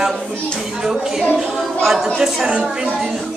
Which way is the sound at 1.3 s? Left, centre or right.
Centre.